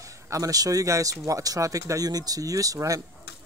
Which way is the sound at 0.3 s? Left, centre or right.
Right.